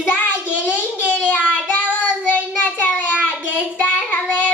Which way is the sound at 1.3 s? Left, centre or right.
Left.